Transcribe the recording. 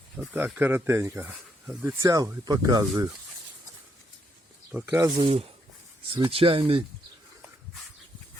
Отак коротенько. Обіцяв і показую. Показую звичайний.